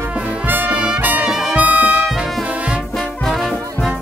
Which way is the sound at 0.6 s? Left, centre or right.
Centre.